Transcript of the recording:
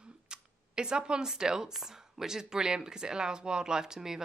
It's up on stilts, which is brilliant because it allows wildlife to move